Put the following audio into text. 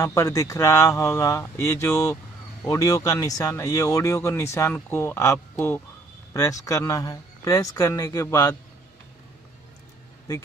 यहाँ पर दिख रहा होगा ये जो ऑडियो का निशान, ये ऑडियो का निशान को आपको प्रेस करना है। प्रेस करने के बाद देखिए।